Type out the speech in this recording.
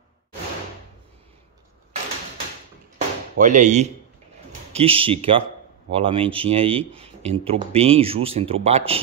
Olha aí, que chique, ó. Rolamentinho aí, entrou bem justo, entrou batido.